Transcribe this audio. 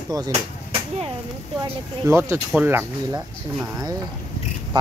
ตัวสิลูก เนี่ยมันตัวเล็กๆ รถจะชนหลังอีกแล้วไอ้หมา